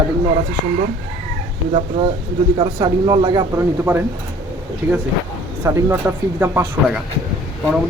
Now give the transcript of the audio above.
শার্টিং নর আছে সুন্দর। যদি কারো শার্টিং নর লাগে আপনারা নিতে পারেন, ঠিক আছে। শার্টিং নটটা ফিক্স দাম 500 টাকা। কারণ।